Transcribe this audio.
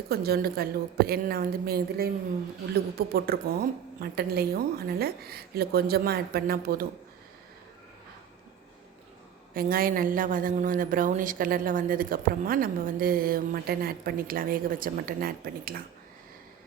கொஞ்சோண்டு கல் உப்பு. எண்ணெய் வந்து இதுலேயும் உள்ள உப்பு போட்டிருக்கோம் மட்டன்லேயும், அதனால் இதில் கொஞ்சமாக ஆட் பண்ணால் போதும். வெங்காயம் நல்லா வதங்கணும். அந்த ப்ரௌனிஷ் கலரில் வந்ததுக்கப்புறமா நம்ம வந்து மட்டன் ஆட் பண்ணிக்கலாம். வேக வச்ச மட்டன் ஆட் பண்ணிக்கலாம்.